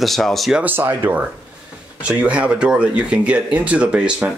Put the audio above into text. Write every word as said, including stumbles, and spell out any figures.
This house, you have a side door. So you have a door that you can get into the basement.